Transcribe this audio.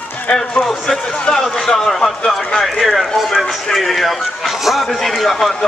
And folks, it's a $1,000 hot dog night here at Holman Stadium. Rob is eating a hot dog.